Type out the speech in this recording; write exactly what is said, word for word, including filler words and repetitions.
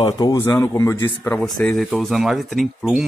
Eu tô usando, como eu disse pra vocês, aí tô usando o Avitrim Pluma.